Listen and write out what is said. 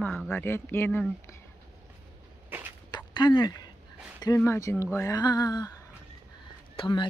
마가렛 얘는 폭탄을 덜 맞은 거야? 더 맞.